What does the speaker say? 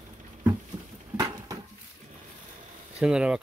Senara.